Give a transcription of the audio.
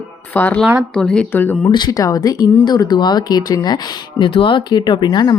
ஃபர்லான தொழுகை தொழுது முடிச்சிட்டாவது இந்த ஒரு துவாவை கேட்டுருங்க. இந்த துவாவை கேட்டோம் அப்படின்னா நம்ம